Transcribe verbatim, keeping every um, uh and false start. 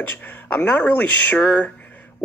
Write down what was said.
I'm not really sure.